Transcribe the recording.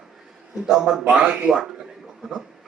কিন্তু আমার বাড়া কেউ আটকায় কখনো।